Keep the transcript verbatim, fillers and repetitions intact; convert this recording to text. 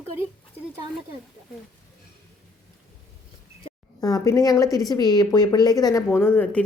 പിന്നെ ഞങ്ങൾ തിരിച്ച് പൂയപ്പള്ളിയിലേക്ക് തന്നെ പോന്നു.